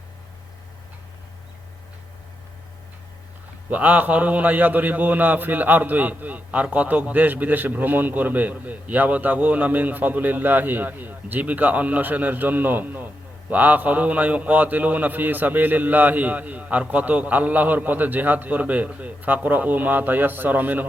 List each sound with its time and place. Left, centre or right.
3.7 s a man's voice: right